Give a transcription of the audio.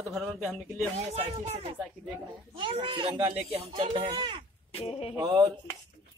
भ्रमण पे हम निकले हुए हैं साइकिल से, जैसा कि देख रहे हैं तिरंगा लेके हम चल रहे हैं। और।